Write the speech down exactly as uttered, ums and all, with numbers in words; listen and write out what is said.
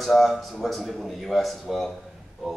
So we work some people in the U S as well. All.